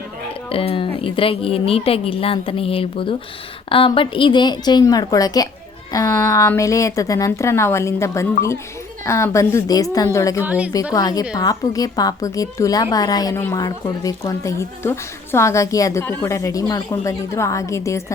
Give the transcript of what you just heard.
ಇದ್ರಾಗಿ ನೀಟಾಗಿಲ್ಲ ಅಂತಲೇ ಹೇಳ್ಬೋದು. ಬಟ್ ಇದೆ ಚೇಂಜ್ ಮಾಡ್ಕೊಳ್ಳೋಕ್ಕೆ. ಆಮೇಲೆ ತದನಂತರ ನಾವು ಅಲ್ಲಿಂದ ಬಂದ್ವಿ. ಬಂದು ದೇವಸ್ಥಾನದೊಳಗೆ ಹೋಗಬೇಕು. ಹಾಗೆ ಪಾಪುಗೆ ತುಲಾಭಾರ ಏನೋ ಮಾಡಿಕೊಡ್ಬೇಕು ಅಂತ ಇತ್ತು. ಸೊ ಹಾಗಾಗಿ ಅದಕ್ಕೂ ಕೂಡ ರೆಡಿ ಮಾಡ್ಕೊಂಡು ಬಂದಿದ್ದರು. ಹಾಗೆ ದೇವಸ್ಥಾನ.